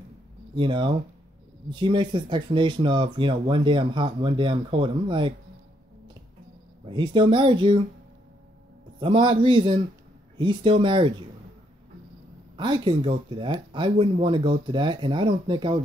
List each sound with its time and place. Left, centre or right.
0.6 s speech: centre
6.9 s speech: centre
9.0 s speech: centre
12.5 s speech: centre